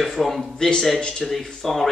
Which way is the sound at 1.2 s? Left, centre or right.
Centre.